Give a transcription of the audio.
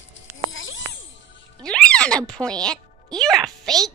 You're not a plant. You're a fake.